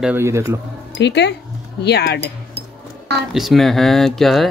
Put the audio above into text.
है भाई, ये देख लो। ठीक है, ये हार्ड है। इसमें है क्या है?